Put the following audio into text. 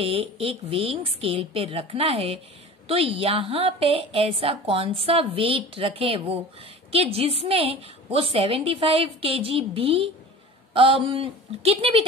एक weighing scale पे रखना है, तो यहाँ पे ऐसा कौन सा वेट रखें वो कि जिसमें वो 75 kg भी कितने भी।